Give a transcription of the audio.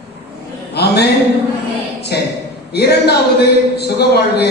ஆமென். சரி, இரண்டாவது சுகவாழ்வு.